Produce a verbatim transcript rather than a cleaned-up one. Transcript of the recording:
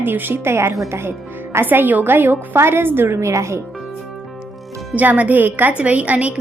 दिवशी तयार होत आहेत. असा योगायोग फारच दुर्मिळ आहे, ज्यामध्ये एकाच वेळी अनेक.